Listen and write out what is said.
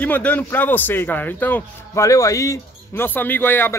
E mandando pra vocês, galera. Então, valeu aí. Nosso amigo aí,